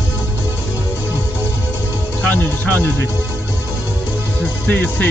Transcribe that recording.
차 안 유지, 차 안 유지. Stay, stay.